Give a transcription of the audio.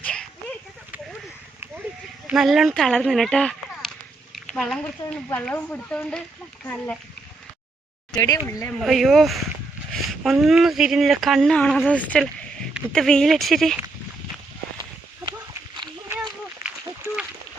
നല്ലോണം തളർന്നു കേട്ടാ. വെള്ളം കുടിച്ചോണ്ട്, വെള്ളവും പിടിച്ചോണ്ട് നല്ല. അയ്യോ, ഒന്നും തിരിഞ്ഞില്ല, കണ്ണ് കാണാതെ ഇത്തെ വെയിലടിച്ചിട്ട്.